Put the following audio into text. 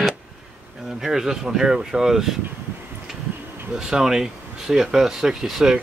And then here's this one here, which was the Sony CFS 66.